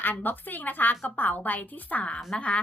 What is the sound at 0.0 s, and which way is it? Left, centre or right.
A woman's voice, left.